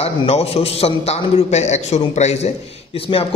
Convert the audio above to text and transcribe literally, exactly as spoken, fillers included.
नौ सौ संतानवे रुपये ex showroom price है। इसमें आपको।